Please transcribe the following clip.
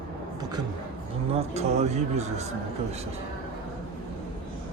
Bakın, bunlar tarihi bir resim arkadaşlar.